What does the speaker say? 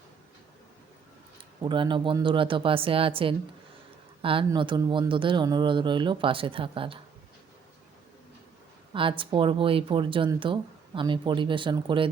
পুরানো বন্ধুরা তো পাশে আছেন, আর নতুন বন্ধুদের অনুরোধ রইল পাশে থাকার। আজ পর্ব এই পর্যন্ত। আমি পরিবেশন করে।